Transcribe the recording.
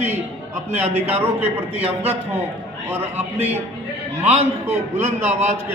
अपने अधिकारों के प्रति अवगत हों और अपनी मांग को बुलंद आवाज के।